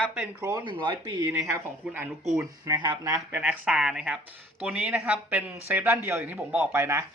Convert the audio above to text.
เป็นโคร100 ปีนะครับของคุณอนุกูลนะครับนะเป็นแอคซานะครับ ตัวนี้นะครับเป็น safe ด้านเดียวอย่างที่ผมบอกไปนะ